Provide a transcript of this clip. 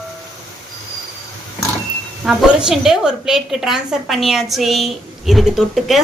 நான் பொரிச்சுட்டு ஒரு பிளேட்க்கு ட்ரான்ஸ்ஃபர் பண்ணியாச்சு. இதுக்கு தொட்டுக்க.